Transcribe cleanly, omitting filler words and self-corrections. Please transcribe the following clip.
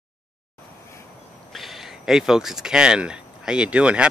Hey folks, it's Ken. How you doing?